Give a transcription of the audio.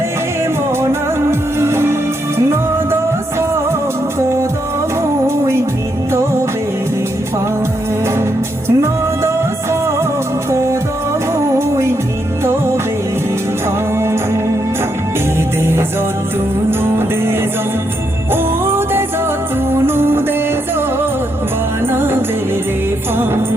Monan no do song todo mui nitto bere pang. No do song todo mui nitto bere pang. E dejottun o dejot, o dejottun o dejot bana bere pang.